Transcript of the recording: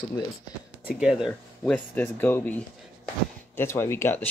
To live together with this goby. That's why we got the